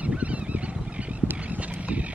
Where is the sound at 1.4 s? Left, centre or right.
Right.